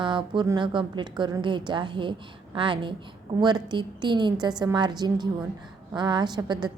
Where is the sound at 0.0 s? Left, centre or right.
Right.